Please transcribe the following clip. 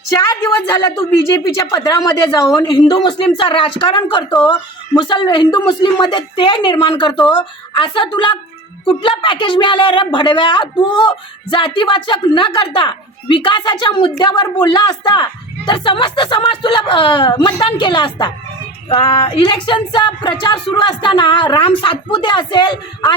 4 दिवस झाला तू बीजेपीच्या पदरामध्ये जाऊन हिंदू मुस्लिमचा राजकारण करतो, हिंदू मुस्लिममध्ये ते निर्माण करतो. असं तुला कुठलं पॅकेज मिळालं रे भडव्या? तू जातीवाचक न करता विकासाच्या मुद्द्यावर बोलला असता तर समस्त समाज तुला मतदान केला असता. इलेक्शनचा प्रचार सुरू असताना राम सातपुते असेल.